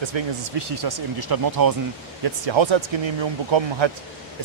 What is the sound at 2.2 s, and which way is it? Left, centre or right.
Speech, right.